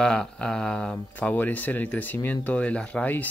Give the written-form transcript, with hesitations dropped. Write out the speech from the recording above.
Va a favorecer el crecimiento de las raíces.